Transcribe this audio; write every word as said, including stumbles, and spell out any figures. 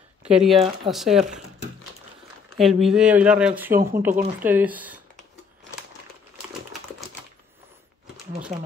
Quería hacer el video y la reacción junto con ustedes. Vamos a